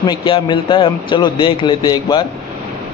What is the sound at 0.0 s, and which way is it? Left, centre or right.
A man's voice, centre.